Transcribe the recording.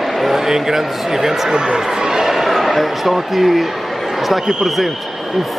Em grandes eventos como estes. Está aqui presente o